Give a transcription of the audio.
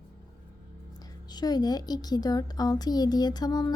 Şöyle 2, 4, 6, 7'ye tamamladım.